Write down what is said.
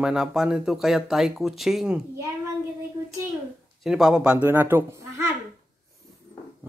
Main apaan itu kayak tai kucing. Iya emang kita kucing. Sini papa bantuin aduk. Lahan.